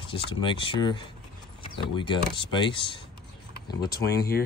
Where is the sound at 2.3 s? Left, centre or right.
Centre.